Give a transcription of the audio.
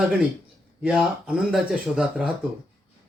या आनंदाच्या शोधात राहतो.